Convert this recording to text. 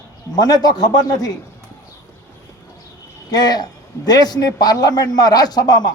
મને તો ખબર નથી કે દેશની પાર્લામેન્ટમાં, રાજ્યસભામાં.